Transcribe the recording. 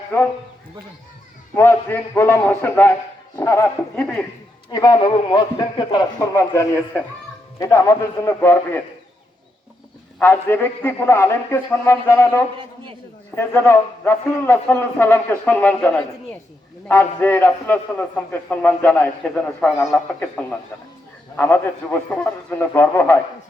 একজন মুয়াজ্জিন গোলাম হোসেন রায় সারা পৃথিবীর ইমাম এবং মুয়াজ্জিনকে তারা সম্মান জানিয়েছেন, এটা আমাদের জন্য গর্বের। আর যে ব্যক্তি কোনো আলেমকে সম্মান জানালো, সে যেন রাসূলুল্লাহ সাল্লাল্লাহু আলাইহি সাল্লামকে সম্মান জানালো। আর যে রাসূলুল্লাহ সাল্লাল্লাহু আলাইহি সাল্লামকে সম্মান জানায়, সে যেন স্বয়ং আল্লাহকে সম্মান জানায়। আমাদের যুব সমাজের জন্য গর্ব হয়।